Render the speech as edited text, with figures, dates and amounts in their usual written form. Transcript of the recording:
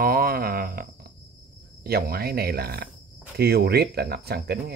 Nó dòng máy này là Kioritz là nắp sàn kính.